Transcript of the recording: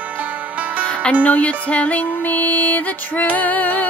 I know you're telling me the truth.